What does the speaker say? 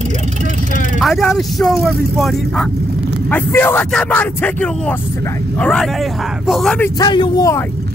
I gotta show everybody. I feel like I might have taken a loss tonight, all right? You may have. But let me tell you why.